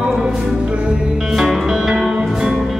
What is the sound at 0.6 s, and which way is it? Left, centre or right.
Music, right.